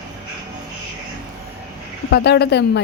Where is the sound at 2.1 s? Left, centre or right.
Left.